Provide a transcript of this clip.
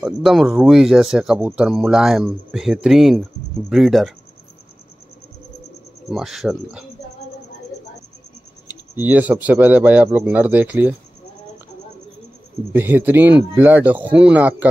एकदम रुई जैसे कबूतर, मुलायम, बेहतरीन ब्रीडर, माशाल्लाह। ये सबसे पहले भाई आप लोग नर देख लिए, बेहतरीन ब्लड, खून आग का।